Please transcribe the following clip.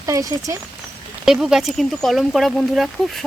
এসেছে। লেবু গাছে কিন্তু কলম করা বন্ধুরা খুব।